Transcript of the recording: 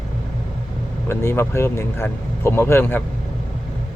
วันนี้มาเพิ่มหนึ่งคัน ผมมาเพิ่มครับ